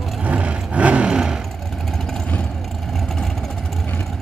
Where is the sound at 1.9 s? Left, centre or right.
Centre.